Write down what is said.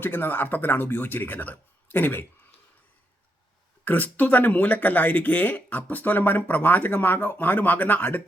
അർത്ഥത്തിലാണ് ഉപയോഗിച്ചിരിക്കുന്നത്. എനിവേ, ക്രിസ്തു തന്നെ മൂലക്കല്ലായിരിക്കെ അപ്പസ്തോലന്മാരും പ്രവാചകന്മാരുമാകുന്ന.